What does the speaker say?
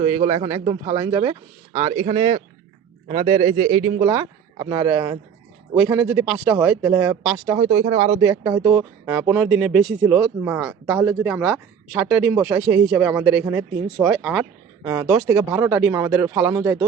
এগুলো এখন একদম ফালাইন যাবে। আর এখানে আমাদের এই যে এই ডিমগুলা আপনার ওইখানে যদি 5টা হয় তাহলে 5টা হয়তো ওইখানে আরও 2-1টা হয়তো 15 দিনে বেশি ছিল, তাহলে যদি আমরা 60টা ডিম বসাই সেই হিসাবে আমাদের এখানে 3, 6, 8, 10 থেকে 12টা ডিম আমাদের ফালানো যাইতো।